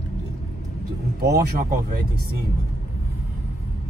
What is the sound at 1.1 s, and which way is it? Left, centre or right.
Speech, right.